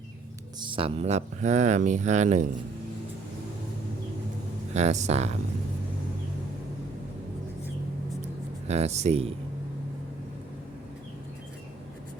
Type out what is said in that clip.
สำหรับ 5 มี 51 53 54